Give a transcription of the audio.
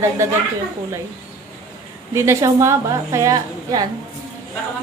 Dagdagan ko yung kulay. Hindi na siya humaba, kaya yan.